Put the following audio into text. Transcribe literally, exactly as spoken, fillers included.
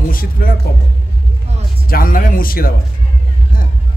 মুর্শিদ কুলি কবর, যার নামে মুর্শিদাবাদ। হ্যাঁ।